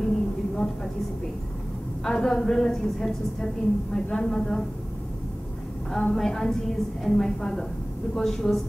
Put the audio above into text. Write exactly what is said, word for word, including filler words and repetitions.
Really did not participate. Other relatives had to step in, my grandmother, uh, my aunties, and my father, because she was.